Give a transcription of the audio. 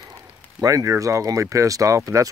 Reindeer's all gonna be pissed off, but that's